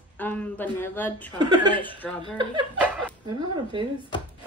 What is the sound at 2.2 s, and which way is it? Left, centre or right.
Speech, centre.